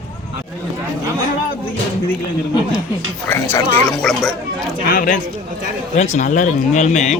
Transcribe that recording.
Friends, அடுத்து எலும்பு குழம்பு. ஃப்ரெண்ட்ஸ், நல்லா இருக்கு உண்மையாலுமே.